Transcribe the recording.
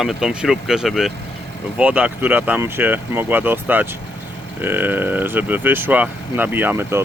Mamy tą śrubkę, żeby woda, która tam się mogła dostać, żeby wyszła. Nabijamy to.